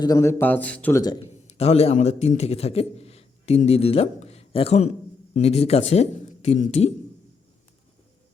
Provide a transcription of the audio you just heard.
যদি আমাদের 5 চলে যায় তাহলে আমাদের 3 থেকে থাকে, 3 দিয়ে দিলাম। এখন নিধির কাছে 3টি।